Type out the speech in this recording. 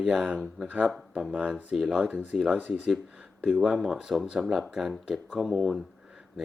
อย่างนะครับประมาณ 400-440 ถือว่าเหมาะสมสำหรับการเก็บข้อมูล ใน